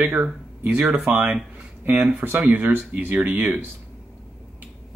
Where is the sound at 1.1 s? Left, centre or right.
Right.